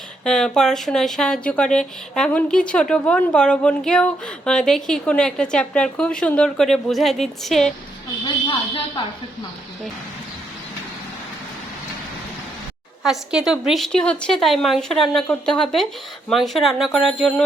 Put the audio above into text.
পড়াশোনায় সাহায্য করে। এমনকি ছোট বোন বড় বোনকেও দেখি কোনো একটা চ্যাপ্টার খুব সুন্দর করে বুঝাই দিচ্ছে। ঝাল ঝাল পারফেক্ট মাংস। আজকে তো বৃষ্টি হচ্ছে, তাই মাংস রান্না করতে হবে। মাংস রান্না করার জন্য।